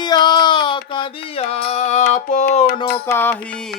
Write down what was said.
কাঁদিয়া আপন কাহিনী।